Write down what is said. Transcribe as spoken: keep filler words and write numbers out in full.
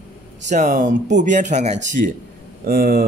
像部边传感器，呃。